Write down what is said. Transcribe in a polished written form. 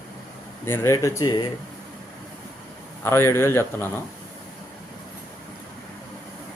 దీని రేట్ వచ్చి 67,000 చెప్తున్నాను.